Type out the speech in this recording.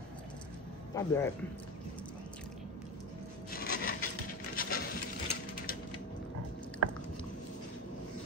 I'll be right.